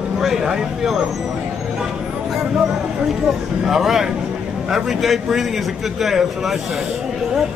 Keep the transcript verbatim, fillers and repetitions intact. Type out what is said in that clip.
Great. How you feeling? Pretty good. All right. Every day breathing is a good day. That's what I say.